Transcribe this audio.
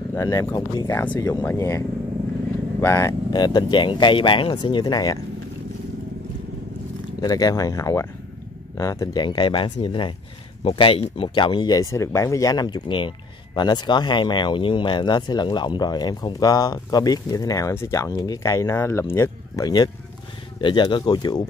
Nên em không khuyến cáo sử dụng ở nhà. Và tình trạng cây bán là sẽ như thế này ạ. Đây là cây hoàng hậu ạ. Đó, tình trạng cây bán sẽ như thế này. Một cây, một chậu như vậy sẽ được bán với giá 50.000. Và nó sẽ có hai màu nhưng mà nó sẽ lẫn lộn rồi, em không có biết như thế nào. Em sẽ chọn những cái cây nó lùm nhất, bự nhất để cho các cô chủ.